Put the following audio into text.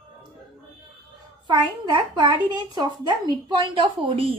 Find the coordinates of the midpoint of OD.